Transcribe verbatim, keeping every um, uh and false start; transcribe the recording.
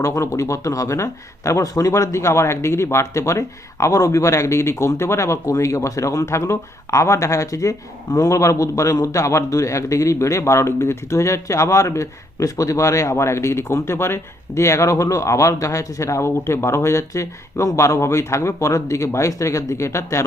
কোনো পরিবর্তন হবে না। তারপর শনিবারের দিকে আবার এক ডিগ্রি বাড়তে পারে, আবার রবিবার এক ডিগ্রি কমতে পারে, আবার কমে গিয়ে আবার সেরকম থাকলো। আবার দেখা যাচ্ছে যে মঙ্গলবার বুধবারের মধ্যে আবার দু এক ডিগ্রি বেড়ে বারো ডিগ্রিতে থিতু হয়ে যাচ্ছে। আবার বৃহস্পতিবারে আবার এক ডিগ্রি কমতে পারে, দিয়ে এগারো হলো, আবার দেখা যাচ্ছে সেটা আবার উঠে বারো হয়ে যাচ্ছে এবং বারোভাবেই থাকবে। পরের দিকে বাইশ তারিখের দিকে এটা তেরো।